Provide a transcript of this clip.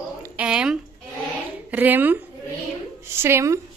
ऐं ह्रीं श्रीं।